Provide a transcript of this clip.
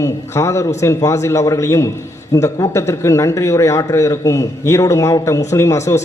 Kader Hussein Fazil அவர்களையும், இந்த கூட்டத்திற்கு நன்றியுரை ஆற்ற இருக்கும் ஈரோடு மாவட்ட முஸ்லீம்.